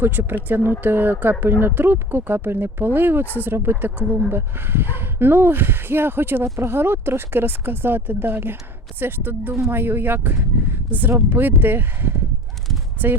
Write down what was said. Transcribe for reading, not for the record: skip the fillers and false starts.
Хочу протягнути капельну трубку, капельний полив, це зробити клумби. Ну, я хотіла про город трошки розказати далі. Це ж тут думаю, як зробити цей.